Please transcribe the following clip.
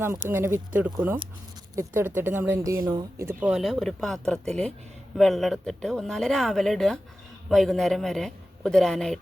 നമുക്കിങ്ങനെ വിത്തെടുക്കണു. വിത്തെടുത്തിട്ട് നമ്മൾ എന്ത് ചെയ്യണു, ഇതുപോലെ ഒരു പാത്രത്തിൽ വെള്ളം എടുത്തിട്ട് ഒന്നാലെ രാവിലെ ഇടുക, വൈകുന്നേരം വരെ കുതിരാനായിട്ട്.